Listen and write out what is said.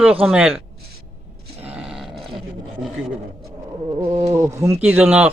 রকমের হুমকিজনক।